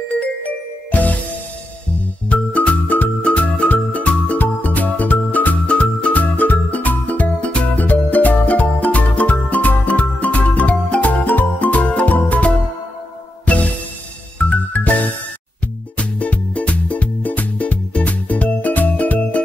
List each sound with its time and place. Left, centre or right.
0.9 s music: left
2.2 s music: left
5.7 s music: left
14.4 s music: left